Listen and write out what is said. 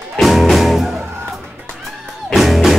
(no speech)